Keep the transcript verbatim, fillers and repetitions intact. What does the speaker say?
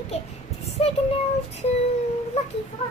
It to signal to Lucky.